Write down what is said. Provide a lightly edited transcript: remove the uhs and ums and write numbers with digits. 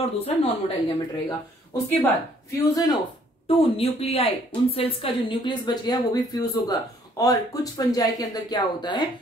और दूसरा non motile gamete रहेगा। उसके बाद fusion of two nuclei, उन सेल्स का जो न्यूक्लियस बच गया वो भी फ्यूज होगा। और कुछ फंजाई के अंदर क्या होता है?